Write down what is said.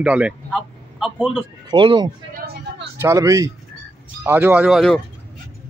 डालें। अब खोल दो। खोल दूं? चल भाई, आ जाओ, आ जाओ, आ जाओ।